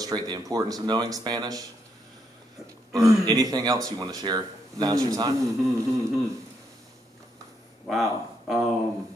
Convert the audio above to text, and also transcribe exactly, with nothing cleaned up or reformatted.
Illustrate the importance of knowing Spanish, or anything else you want to share. Now's your time. Mm-hmm. Wow. Um,